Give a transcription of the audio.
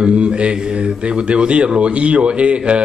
Devo dirlo, io e